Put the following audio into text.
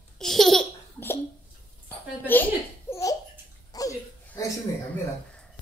Pen, eat. Eat. Ayo sini, ambil lah.